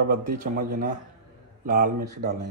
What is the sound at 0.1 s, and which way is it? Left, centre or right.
A man's voice, right.